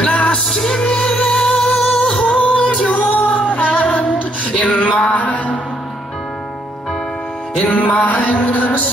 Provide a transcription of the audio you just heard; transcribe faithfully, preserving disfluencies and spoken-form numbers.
I still hold your hand in mine, in mine.